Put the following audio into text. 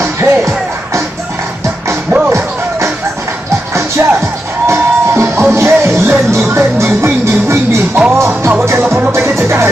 เฮ้ ว้าว ใช่ โอเค เล่นดีเต้นดีวิ่งดีวิ่งดีอ๋อหากว่าแกเราพอเราไปแค่จะได้